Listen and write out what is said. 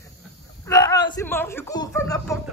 Ah, c'est mort, je cours, ferme la porte.